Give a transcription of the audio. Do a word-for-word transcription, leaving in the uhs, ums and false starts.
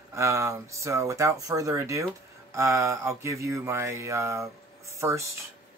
Um, so without further ado, uh, I'll give you my uh, first